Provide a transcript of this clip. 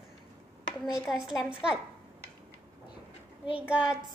to make our slime skull. We got